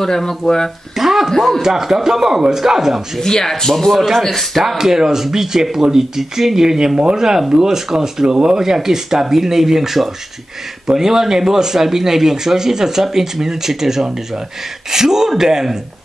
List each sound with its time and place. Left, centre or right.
0.0 s speech: centre
0.9 s a sound: centre
1.6 s speech: centre
3.2 s speech: centre
4.6 s speech: centre